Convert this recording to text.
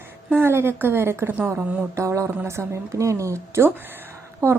4:30 വരെ കിടന്ന് ഉറങ്ങും കേട്ടോ. അവൾ ഉറങ്ങുന്ന സമയം പിന്നെ എണീറ്റു.